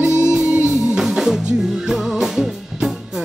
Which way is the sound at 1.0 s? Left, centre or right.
Centre.